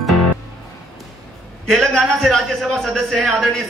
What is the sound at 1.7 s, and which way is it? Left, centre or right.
A man's voice, centre.